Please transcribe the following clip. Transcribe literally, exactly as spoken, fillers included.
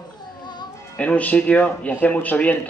En un sitio y hacía mucho viento.